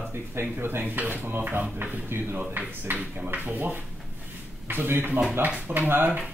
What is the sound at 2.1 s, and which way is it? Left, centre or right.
Speech, right.